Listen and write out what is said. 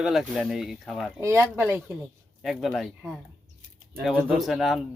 বেলা খেলেন এই খাবার? এই এক বেলায় খেলে। এক বেলায়? হ্যাঁ। কেবল ধরছেন এখন।